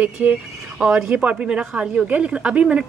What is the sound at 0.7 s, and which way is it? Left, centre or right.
A woman's voice, centre.